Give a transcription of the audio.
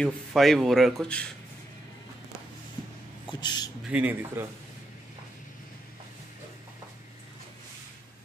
5 हो रहा है, कुछ भी नहीं दिख रहा।